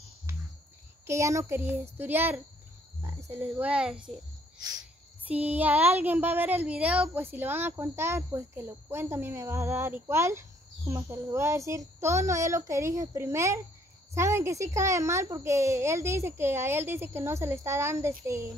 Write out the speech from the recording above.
Que ya no quería estudiar. Se les voy a decir. Si alguien va a ver el video, pues si le van a contar, pues que lo cuenta, a mí me va a dar igual. Como se los voy a decir, todo no es lo que dije primero. Saben que sí cae mal porque él dice que a él dice que no se le está dando.